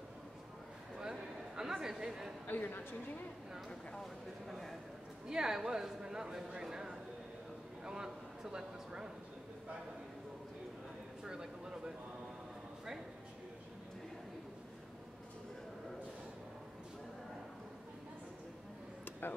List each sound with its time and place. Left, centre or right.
0.9 s a sound: centre
2.4 s a man's voice: left
3.6 s speech: centre
5.3 s speech: centre
11.2 s speech: centre